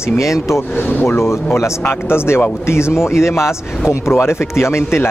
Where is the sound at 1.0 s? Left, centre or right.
Left.